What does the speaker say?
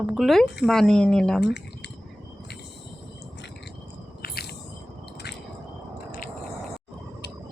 সবগুলোই বানিয়ে নিলাম।